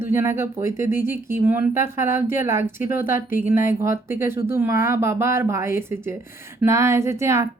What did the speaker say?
দুজনাকে পইতে দিয়েছি। কি মনটা খারাপ যে লাগছিল তার ঠিক নাই। ঘর থেকে শুধু মা, বাবা আর ভাই এসেছে, না এসেছে।